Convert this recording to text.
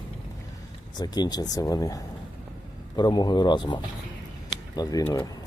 Закінчаться вони перемогою разуму над війною.